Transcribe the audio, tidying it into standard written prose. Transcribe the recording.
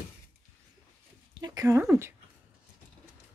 I can't.